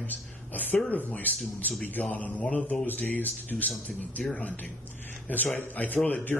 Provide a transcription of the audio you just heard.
A third of my students will be gone on one of those days to do something with deer hunting. And so I throw that deer